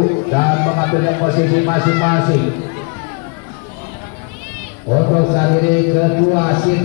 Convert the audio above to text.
Dan mengambil posisi masing-masing. Untuk saat ini kedua.